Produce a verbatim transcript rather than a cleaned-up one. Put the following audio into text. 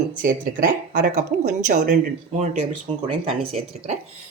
சேர்த்துருக்கிறேன். அரை கப்பும் கொஞ்சம் ரெண்டு மூணு டேபிள் ஸ்பூன் கூடயும் தண்ணி சேர்த்துருக்கிறேன்.